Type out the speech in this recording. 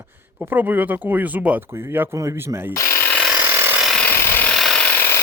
Попробую отакою зубаткою, як воно візьме її.